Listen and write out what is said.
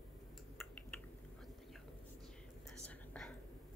Mutta joo, tässä on.